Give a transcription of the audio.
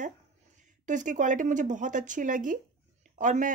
तो इसकी क्वालिटी मुझे बहुत अच्छी लगी और मैं।